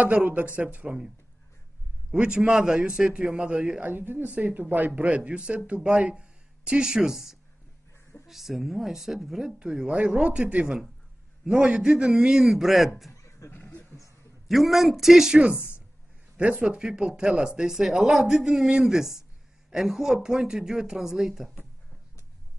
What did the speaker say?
Would accept from you? Which mother? You say to your mother, you didn't say to buy bread, you said to buy tissues. She said, no, I said bread to you. I wrote it even. No, you didn't mean bread. You meant tissues. That's what people tell us. They say, Allah didn't mean this. And who appointed you a translator?